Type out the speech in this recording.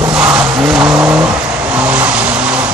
(no speech)